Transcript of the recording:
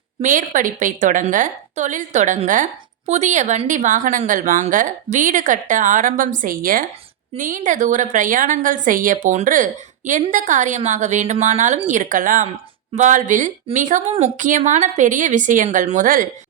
மேற்படிப்பை தொடங்க, தொழில் தொடங்க, புதிய வண்டி வாகனங்கள் வாங்க, வீடு கட்ட ஆரம்பம் செய்ய, நீண்ட தூர பிரயாணங்கள் செய்ய போன்று எந்த காரியமாக வேண்டுமானாலும் இருக்கலாம். வாழ்வில் மிகவும் முக்கியமான பெரிய விஷயங்கள் முதல்.